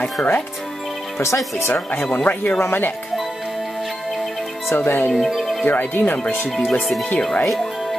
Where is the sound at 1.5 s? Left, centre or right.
Left.